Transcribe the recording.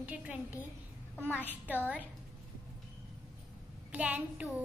2020 master plan to.